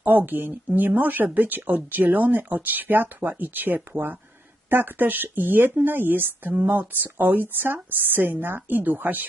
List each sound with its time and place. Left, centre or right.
0.0 s speech: right